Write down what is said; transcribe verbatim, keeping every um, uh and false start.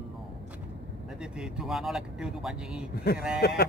Berarti dihidungan oleh gede untuk pancing iki, rek.